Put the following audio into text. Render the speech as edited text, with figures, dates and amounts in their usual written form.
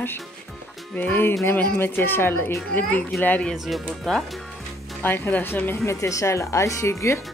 Ve yine Mehmet Yaşar'la ilgili bilgiler yazıyor burada. Arkadaşlar, Mehmet Yaşar'la Ayşegül.